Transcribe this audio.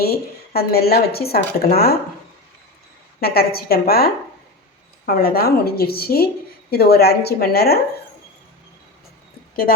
அது மாதிரிலாம் வச்சு சாப்பிட்டுக்கலாம். நான் கரைச்சிட்டேன்ப்பா. அவ்வளோதான், முடிஞ்சிடுச்சு. இது ஒரு 5 மணி நேரம்.